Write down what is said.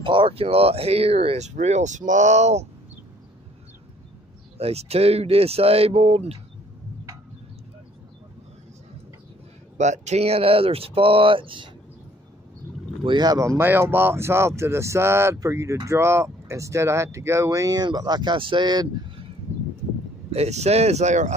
Parking lot here is real small. There's two disabled, about 10 other spots. We have a mailbox off to the side for you to drop instead of have to go in. But like I said, it says they are